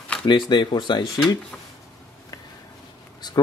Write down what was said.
Place the A4 size sheet. Scroll.